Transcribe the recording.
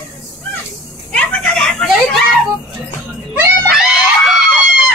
यही था।